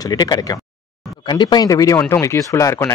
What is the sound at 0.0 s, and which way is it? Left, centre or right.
Speech, left.